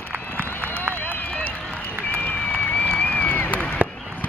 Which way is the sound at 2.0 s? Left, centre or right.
Left.